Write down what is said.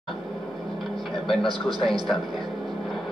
È ben nascosta e instabile.